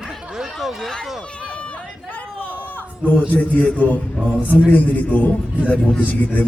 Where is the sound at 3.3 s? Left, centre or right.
Left.